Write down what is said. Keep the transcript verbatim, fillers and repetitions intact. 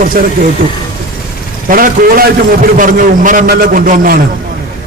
കുറച്ചേരം കേട്ടു. വളരെ കൂളായിട്ട് മൂപ്പര് പറഞ്ഞു, ഉമ്മർ M L A കൊണ്ടുവന്നാണ്.